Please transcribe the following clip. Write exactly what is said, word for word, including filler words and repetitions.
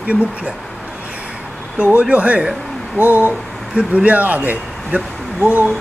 की मुख्य है। तो वो जो है वो फिर धुलिया आ गए। जब वो।